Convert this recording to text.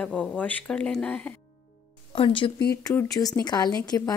वो वॉश कर लेना है। और जो beet root juice निकालने के बाद।